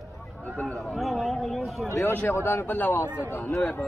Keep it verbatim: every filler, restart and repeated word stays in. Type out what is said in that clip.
بل نه راواخیسته. یو شی خو دا مې بل واخیسته نوی.